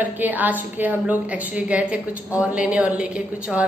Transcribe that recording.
करके आ चुके हैं हम लोग। एक्चुअली गए थे कुछ और लेने और लेके कुछ और।